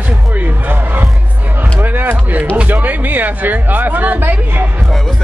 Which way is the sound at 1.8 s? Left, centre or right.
Right.